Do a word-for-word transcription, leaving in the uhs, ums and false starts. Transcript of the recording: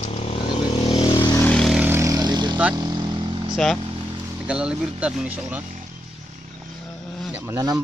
La Libertad. Sa? Taga La Libertad mo ni sa una. Ya mananam.